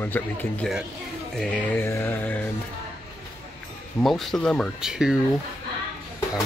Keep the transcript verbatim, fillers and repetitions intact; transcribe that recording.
Ones that we can get, and most of them are two.